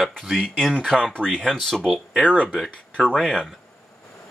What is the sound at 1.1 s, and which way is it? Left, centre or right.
Speech, centre.